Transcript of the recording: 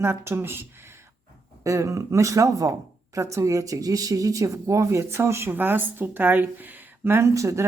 Nad czymś myślowo pracujecie, gdzieś siedzicie w głowie, coś was tutaj męczy,